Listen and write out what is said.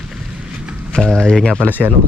Yan nga pala si ano,